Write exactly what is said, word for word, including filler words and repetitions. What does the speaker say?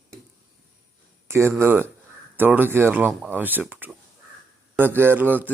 കേന്ദ്രത്തോട് കേരളം ആവശ്യപ്പെട്ടു. കേരളത്തിൽ.